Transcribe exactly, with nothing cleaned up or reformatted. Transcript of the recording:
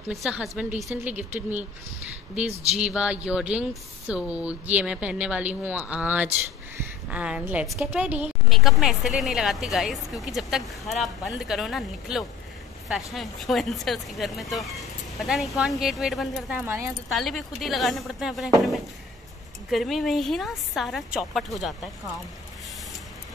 Mister Husband recently gifted me these Jiva earrings, so ये मैं पहनने वाली हूँ आज। And let's get ready. Makeup मैं इसलिए नहीं लगाती गाइस क्योंकि जब तक घर आप बंद करो ना, निकलो फैशन इन्फ्लुएंसर्स के घर में, तो पता नहीं कौन गेट वेट बंद करता है। हमारे यहाँ तो ताले भी खुद ही लगाने पड़ते हैं अपने घर में। गर्मी में ही ना सारा चौपट हो जाता है काम।